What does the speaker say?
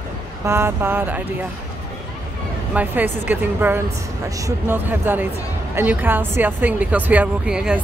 Bad, bad idea. My face is getting burnt. I should not have done it. And you can't see a thing because we are walking against